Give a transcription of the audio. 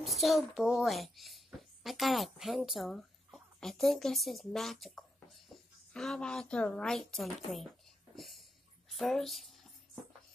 I'm so bored. I got a pencil. I think this is magical. How about I can write something? First,